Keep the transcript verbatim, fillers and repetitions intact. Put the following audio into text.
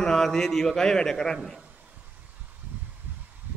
නාසය, දිවකය වැඩ කරන්නේ.